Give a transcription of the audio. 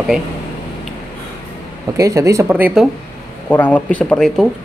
Oke, jadi seperti itu, kurang lebih seperti itu.